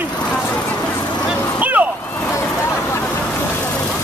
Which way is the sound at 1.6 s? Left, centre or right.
Right.